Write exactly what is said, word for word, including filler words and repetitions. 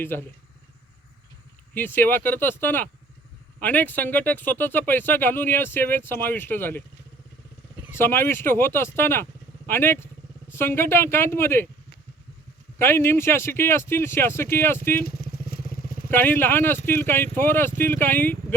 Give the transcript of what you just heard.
झाले. ही सेवा करत असताना अनेक संघटक स्वतःचा पैसा घालून या सेवेत समाविष्ट झाले. समाविष्ट होत असताना अनेक संघटकांमध्ये काही निमशासकीय असतील, शासकीय असतील, काही लहान असतील, काही थोर असतील, काही.